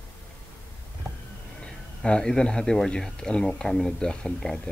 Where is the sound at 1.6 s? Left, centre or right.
Centre.